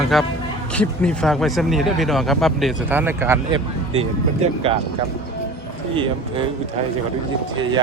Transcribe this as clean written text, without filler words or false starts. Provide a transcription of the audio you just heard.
ครับ คลิปนี้ฝากไว้สำนีได้อพี่น้องครับ อัปเดตสถานการณ์อัปเดตบรรยากาศครับ ที่อำเภออุทัยจังหวัดอยุธยา